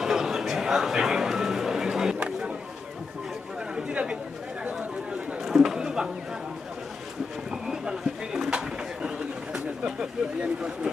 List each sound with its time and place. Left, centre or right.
0.0 s a sound: centre
3.8 s chatter: centre
5.4 s chatter: centre
7.5 s pigeon: centre